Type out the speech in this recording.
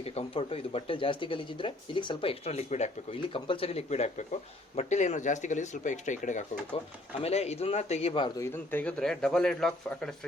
Comfort. ಇದು ಬಟ್ಟೆ ಜಾಸ್ತಿ ಗಲೀಜಿದ್ರೆ ಇಲ್ಲಿಗೆ ಸ್ವಲ್ಪ ಎಕ್ಸ್ಟ್ರಾ ಲಿಕ್ವಿಡ್ ಹಾಕಬೇಕು. ಇಲ್ಲಿ ಕಂಪಲ್ಸರಿ ಲಿಕ್ವಿಡ್ ಹಾಕಬೇಕು. ಬಟ್ಟೆಲಿ ಏನೋ ಜಾಸ್ತಿ ಗಲೀಜು ಸ್ವಲ್ಪ ಎಕ್ಸ್ಟ್ರಾ ಈ ಕಡೆಗೆ ಹಾಕೋಬೇಕು. ಆಮೇಲೆ ಇದನ್ನ ತೆಗಿಬಾರ್ದು. ಇದನ್ನ ತೆಗೆದ್ರೆ double head lock ಆ ಕಡೆ.